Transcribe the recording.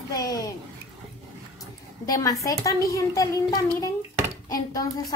De maseca, mi gente linda, miren. Entonces